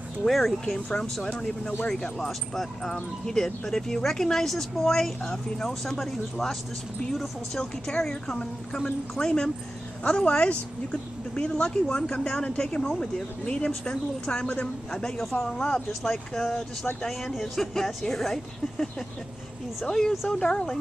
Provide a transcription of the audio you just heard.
where he came from, so I don't even know where he got lost, but he did. But if you recognize this boy, if you know somebody who's lost this beautiful Silky Terrier, come and claim him. Otherwise, you could be the lucky one. Come down and take him home with you. Meet him, spend a little time with him. I bet you'll fall in love, just like Diane has here, right? He's, oh, you're so darling.